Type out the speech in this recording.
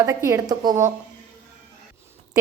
வதக்கி எடுத்துக்குவோம்.